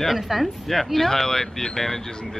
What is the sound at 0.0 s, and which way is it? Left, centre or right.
Speech, centre.